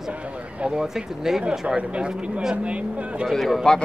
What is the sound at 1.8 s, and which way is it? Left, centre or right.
Speech, right.